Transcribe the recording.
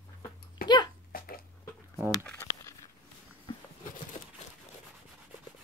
Yeah. Hold.